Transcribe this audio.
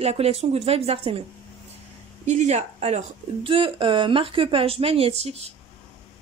La collection Good Vibes d'Artemio. Il y a alors deux marque-pages magnétiques.